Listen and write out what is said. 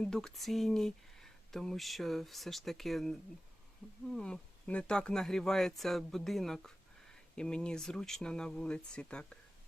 Індукційній, тому що все ж таки, ну, не так нагрівається будинок, і мені зручно на вулиці так.